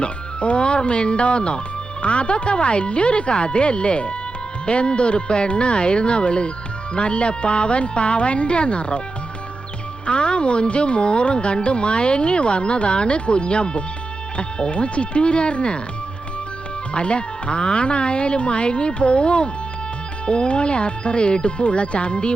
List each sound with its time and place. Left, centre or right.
0.0 s speech: left
10.1 s speech: left
16.9 s speech: left